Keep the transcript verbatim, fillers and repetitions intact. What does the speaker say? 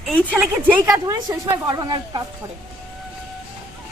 এই ছেলেকে যেই কাজ বলি সেই সময় ঘর ভাঙার কাজ করে।